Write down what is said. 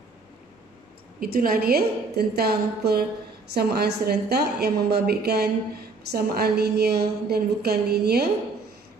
Itulah dia tentang persamaan serentak yang membabitkan persamaan linear dan bukan linear.